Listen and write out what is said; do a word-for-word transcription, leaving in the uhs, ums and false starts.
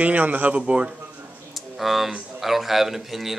Opinion on the hoverboard? Um, I don't have an opinion.